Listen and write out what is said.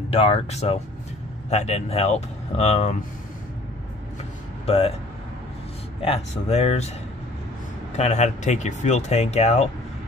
Dark, so that didn't help. But yeah, so there's kind of how to take your fuel tank out.